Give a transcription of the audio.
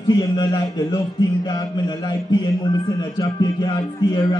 Fame no like the love thing, dog. Me no like pain. Mommy say no drop your guard, stay.